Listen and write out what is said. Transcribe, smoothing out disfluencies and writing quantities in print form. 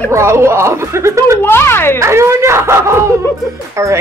Throw up. Why? I don't know. All right.